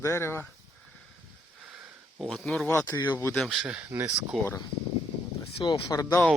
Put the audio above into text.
Дерева. От, ну рвати його будемо ще не скоро. От, а цього фардау.